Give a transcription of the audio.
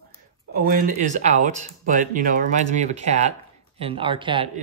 Owen is out, but you know, it reminds me of a cat, and our cat